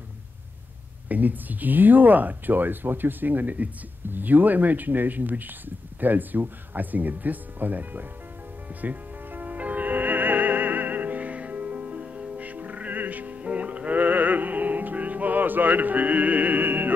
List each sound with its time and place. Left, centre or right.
1.0 s speech: right
8.8 s music: right
13.4 s music: right
13.9 s music: right